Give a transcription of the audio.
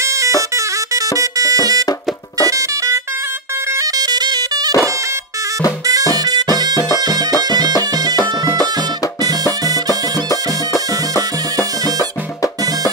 (no speech)